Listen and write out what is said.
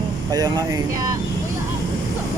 Kaya nga eh. Kaya, kuya,